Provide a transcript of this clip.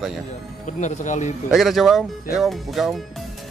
Katanya. Iya, benar sekali itu. Ayo kita coba Om. Ayo Om, buka Om.